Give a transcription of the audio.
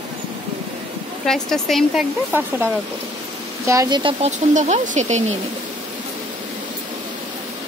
প্রাইসটা সেম থাকবে 500 টাকা করে। যার যেটা পছন্দ হয় সেটাই নিয়ে নেবে।